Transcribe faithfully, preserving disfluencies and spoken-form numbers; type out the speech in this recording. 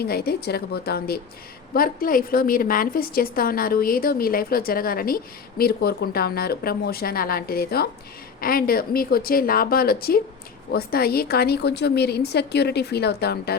అయితే జరగబోతా ఉంది. వర్క్ లైఫ్లో మీరు మేనిఫెస్ట్ చేస్తూ ఉన్నారు, ఏదో మీ లైఫ్లో జరగాలని మీరు కోరుకుంటా ఉన్నారు, ప్రమోషన్ అలాంటిదేదో. అండ్ మీకు వచ్చే లాభాలు వచ్చి వస్తాయి, కానీ కొంచెం మీరు ఇన్సెక్యూరిటీ ఫీల్ అవుతూ ఉంటారు.